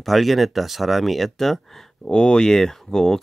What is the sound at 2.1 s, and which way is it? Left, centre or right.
Speech, left.